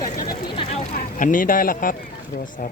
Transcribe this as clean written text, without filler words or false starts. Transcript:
อันนี้ได้แล้วครับโทรศัพท์